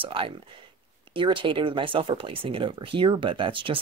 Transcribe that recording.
So I'm irritated with myself for placing it over here, but that's just